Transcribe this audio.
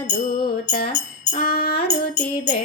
ದೂತ ಆರುತಿ.